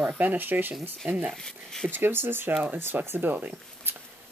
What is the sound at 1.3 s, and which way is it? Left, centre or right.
Speech, centre.